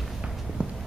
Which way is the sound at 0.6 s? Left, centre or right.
Right.